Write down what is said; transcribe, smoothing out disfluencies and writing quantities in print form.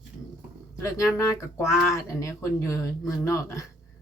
เลิกงานมาก็กวาด อันนี้คนอยู่เมืองนอกอะ